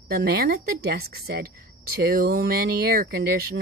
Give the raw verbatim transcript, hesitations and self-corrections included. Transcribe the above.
The man at the desk said, "Too many air conditioners."